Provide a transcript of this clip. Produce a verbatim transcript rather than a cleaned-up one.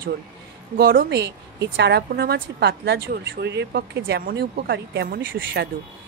ঝোল। গরমে এই চারাপোনা মাছের পাতলা ঝোল শরীরের পক্ষে যেমনই উপকারী তেমনই সুস্বাদু।